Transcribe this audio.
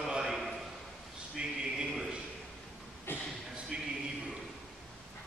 Somebody speaking English and speaking Hebrew.